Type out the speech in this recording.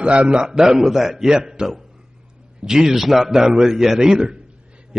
I'm not done with that yet, though. Jesus is not done with it yet either.